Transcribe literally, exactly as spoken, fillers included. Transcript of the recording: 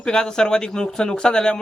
पिकाचं सर्वाधिक नुकसान नुकसान झाल्यामुळे.